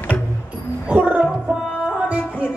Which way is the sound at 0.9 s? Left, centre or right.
Right.